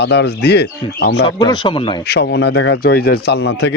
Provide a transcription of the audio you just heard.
Others দিয়ে আমরা সবগুলোর সমন্বয় দেখা যাচ্ছে ওই যে চালনা থেকে।